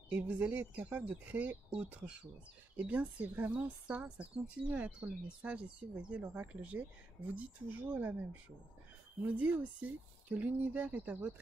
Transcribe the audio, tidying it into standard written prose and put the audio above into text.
Et vous allez être capable de créer autre chose. Eh bien, c'est vraiment ça, ça continue à être le message ici, vous voyez, l'oracle G vous dit toujours la même chose. On nous dit aussi que l'univers est à votre